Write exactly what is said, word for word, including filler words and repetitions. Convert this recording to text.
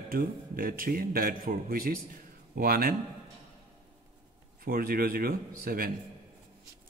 Two, diode three and diode four, which is one and four zero zero seven.